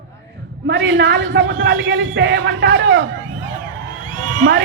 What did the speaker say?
మరి 4 సంవత్సరాలు గెలిస్తే ఏమంటారు? మరి?